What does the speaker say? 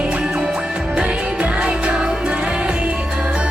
ไม่ได้ก็ไม่เอา